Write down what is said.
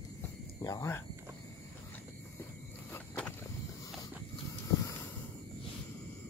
Nhỏ.